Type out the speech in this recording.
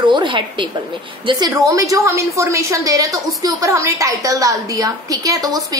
रो और head table में। जैसे रो में जो हम इंफॉर्मेशन दे रहे हैं तो उसके ऊपर हमने टाइटल डाल दिया, ठीक है, तो वो।